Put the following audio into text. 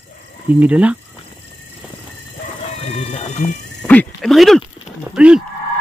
Yung gidala. Kandila, idol. Uy, ay mga idol! Ano yun?